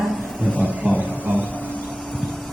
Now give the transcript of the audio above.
เป่า เป่า เป่า